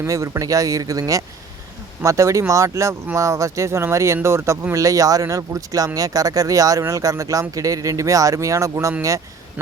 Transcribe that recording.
விற்பனைக்காக இருக்குதுங்க. மற்றபடி மாட்டில் ஃபஸ்ட்டே சொன்ன மாதிரி எந்த ஒரு தப்பும் இல்லை. யார் வேணாலும் பிடிச்சிக்கலாமுங்க. கறக்கிறது யார் வேணாலும் கறந்துக்கலாம். கிடேரி ரெண்டுமே அருமையான குணம்ங்க.